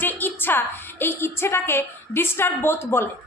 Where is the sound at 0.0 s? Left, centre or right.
Left.